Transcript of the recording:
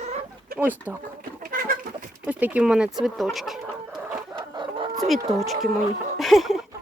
Ось так. Ось такі в мене цвіточки. Цвіточки мої.